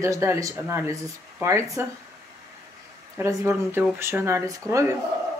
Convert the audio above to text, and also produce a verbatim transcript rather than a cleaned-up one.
Дождались анализы с пальца. Развернутый общий анализ крови.